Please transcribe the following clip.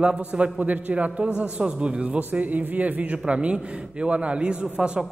Lá você vai poder tirar todas as suas dúvidas. Você envia vídeo para mim, eu analiso, faço a